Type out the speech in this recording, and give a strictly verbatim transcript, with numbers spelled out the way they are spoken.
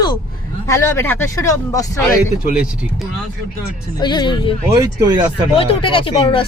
ভালো হবে ঢাকেশ্বরী বস্ত্রালয়। আরে এই তো চলে এসেছি ঠিক। ওই যে, ওই যে, ওই যে। ওই তো ওই রাস্তাটা। ওই তো উঠে গেছে বড় রাস্তা।